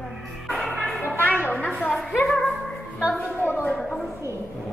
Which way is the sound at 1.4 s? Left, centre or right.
Left.